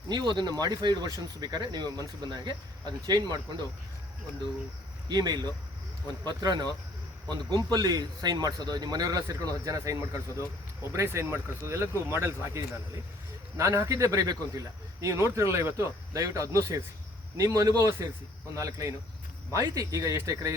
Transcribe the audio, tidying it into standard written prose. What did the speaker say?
ನೀವು ಅದನ್ನು modified versions ಬೇಕಾದ್ರೆ ನೀವು ಮನಸ್ಸು ಬಂದಾಗೆ ಅದನ್ನು ಚೇಂಜ್ ಮಾಡಿಕೊಂಡು ಒಂದು ಇಮೇಲು, ಒಂದು ಪತ್ರನೋ, ಒಂದು ಗುಂಪಲ್ಲಿ ಸೈನ್ ಮಾಡಿಸೋದು, ನಿಮ್ಮ ಮನೆಯವರೆಲ್ಲ ಸೇರ್ಕೊಂಡು 10 ಜನ ಸೈನ್ ಮಾಡಿ ಕಳಿಸೋದು, ಒಬ್ಬರೇ ಸೈನ್ ಮಾಡಿ ಕಳಿಸೋದು, ಎಲ್ಲಕ್ಕೂ ಮಾಡಲ್ಸ್ ಹಾಕಿದ್ದೀನಿ ನಾನಲ್ಲಿ. ನಾನು ಹಾಕಿದ್ದೇ ಬರೀಬೇಕು ಅಂತಿಲ್ಲ. ನೀವು ನೋಡ್ತಿರಲ್ಲ ಇವತ್ತು, ದಯವಿಟ್ಟು ಅದನ್ನೂ ಸೇರಿಸಿ, ನಿಮ್ಮ ಅನುಭವ ಸೇರಿಸಿ, ಒಂದು 4 ಲೈನು ಮಾಹಿತಿ. ಈಗ ಎಷ್ಟು ಎಕರೆ.